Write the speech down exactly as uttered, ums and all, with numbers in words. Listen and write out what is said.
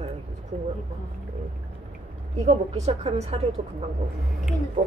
국물. 이거 먹기 시작하면 사료도 금방 먹어.